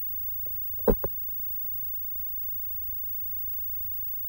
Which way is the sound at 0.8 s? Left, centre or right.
Right.